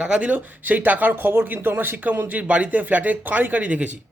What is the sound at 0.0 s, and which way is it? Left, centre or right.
A man's voice, right.